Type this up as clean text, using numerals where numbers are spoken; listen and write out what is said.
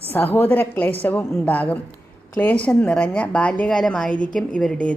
സഹോദര ക്ലേശവും ഉണ്ടാകും. ക്ലേശം നിറഞ്ഞ ബാല്യകാലമായിരിക്കും ഇവരുടേത്.